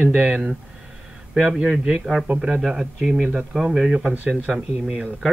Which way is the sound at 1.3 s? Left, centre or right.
Centre.